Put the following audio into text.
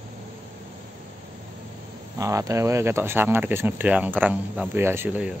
Alatnya wae ketok sangar guys, ngedangkrang, tapi hasilnya ya.